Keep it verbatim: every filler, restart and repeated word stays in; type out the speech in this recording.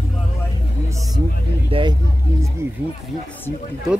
De cinco, de dez, de quinze, de vinte, vinte e cinco, de todo.